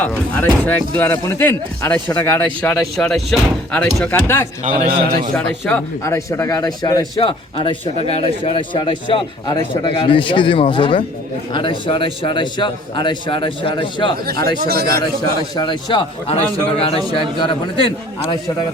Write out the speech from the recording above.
250, 1 2 2.5 3, 250 টাকা, 250, 250, 250, 250 কাটাক, 250, 250, 250, 250 টাকা, 250, 250, 250 টাকা, 250, 250, 250, 250 টাকা। 20 কেজি মাছ হবে। 250, 250, 250, 250, 250, 250, 250 টাকা, 250, 250, 250, 250 টাকা, 250, 1 2 2.75, 250 টাকা।